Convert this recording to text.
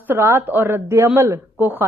असरात और रद्द-ए-अमल को।